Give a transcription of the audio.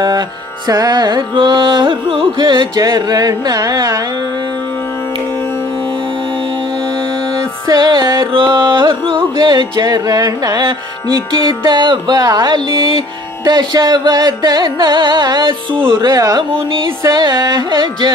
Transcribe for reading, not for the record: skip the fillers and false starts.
ಸರೋರುಗ ಚರಣ ಸರೋರುಗ ಚರಣ ನಿಖಿತ ವಾಲಿ ದಶವದನ ಸುರಮುನಿ ಸಹಜ.